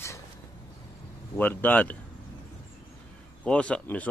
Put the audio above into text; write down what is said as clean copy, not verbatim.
Guardate cosa mi sono.